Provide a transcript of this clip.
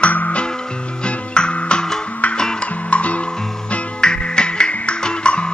(no speech)